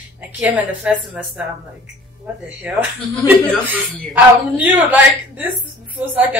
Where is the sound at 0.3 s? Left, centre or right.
Centre.